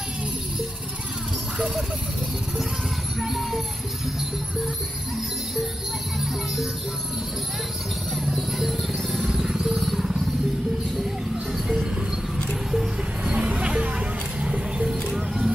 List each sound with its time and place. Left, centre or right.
3.2 s music: centre
6.1 s speech: centre
8.3 s music: centre
9.3 s music: centre
9.8 s music: centre
12.7 s music: centre
13.4 s music: right
15.1 s music: centre